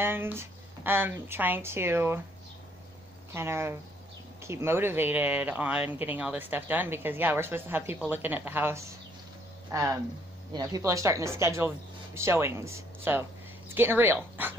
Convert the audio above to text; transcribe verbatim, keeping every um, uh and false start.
And um, trying to kind of keep motivated on getting all this stuff done because, yeah, we're supposed to have people looking at the house. Um, you know, people are starting to schedule showings, so it's getting real.